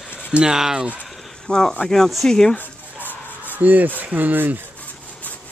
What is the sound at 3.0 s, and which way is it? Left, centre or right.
Music, left.